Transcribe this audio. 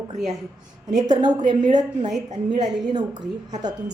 नोकरी आहे आणि एकतर नोकऱ्या मिळत नाहीत आणि मिळालेली नोकरी हातातून.